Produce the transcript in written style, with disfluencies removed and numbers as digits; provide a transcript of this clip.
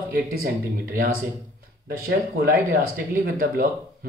80 centimetre. यहाँ से the shell collide elastically with the block.